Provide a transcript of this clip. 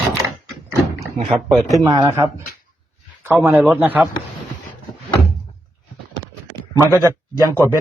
นะครับ เปิดขึ้นมานะครับ เข้ามาในรถนะครับ มันก็จะยังกดไม่